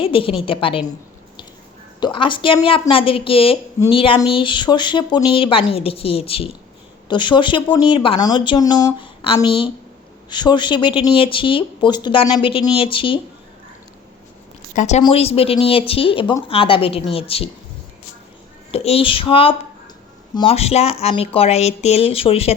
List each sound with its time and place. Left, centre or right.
0.0 s speech: left
2.0 s speech: centre
14.8 s speech: left
18.7 s speech: left